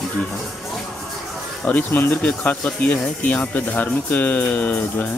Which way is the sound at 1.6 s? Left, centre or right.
Left.